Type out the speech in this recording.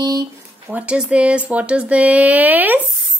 What is this? What is this?